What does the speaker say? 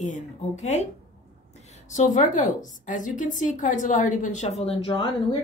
In, okay? So Virgos, as you can see, cards have already been shuffled and drawn, and we're